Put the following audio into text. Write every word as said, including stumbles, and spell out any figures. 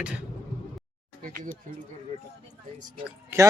क्या?